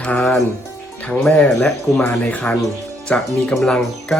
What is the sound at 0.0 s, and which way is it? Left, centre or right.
Speech, centre.